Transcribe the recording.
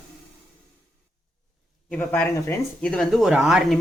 இப்போ பாருங்கள் ஃப்ரெண்ட்ஸ், இது வந்து ஒரு 6 நிமிஷம்.